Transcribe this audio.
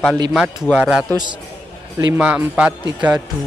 85 200 5432.